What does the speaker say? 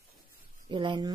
यो लाइनमा।